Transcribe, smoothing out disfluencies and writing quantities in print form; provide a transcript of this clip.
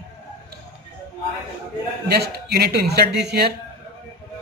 Just you need to insert this here.